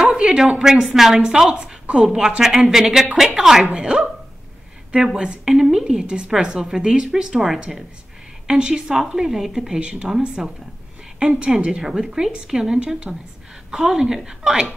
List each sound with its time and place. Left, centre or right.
0.0 s a woman's voice: centre
3.6 s speech: centre
9.8 s speech: right